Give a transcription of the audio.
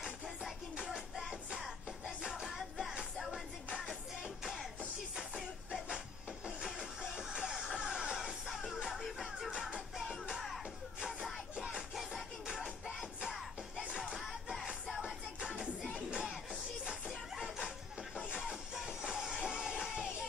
'Cause I can do it better. There's no other, so when's it gonna sink in? She's so stupid, what were you thinking? In a second you'll be wrapped around my finger. 'Cause I can do it better. There's no other, so when's it gonna sink in? She's so stupid, what were you thinking? Hey, hey.